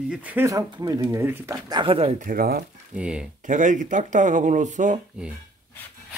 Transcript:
이게 최상품의 등이야. 이렇게 딱딱하잖아요, 대가. 예. 대가 이렇게 딱딱함으로써 예.